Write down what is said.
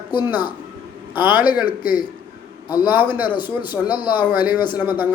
ക്കുന്ന ആളുകൾക്ക് അള്ളാഹുവിന്റെ റസൂൽ സ്വല്ലല്ലാഹു അലൈഹി വസല്ലമ തങ്ങൾ.